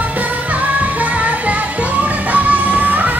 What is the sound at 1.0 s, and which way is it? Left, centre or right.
Music, right.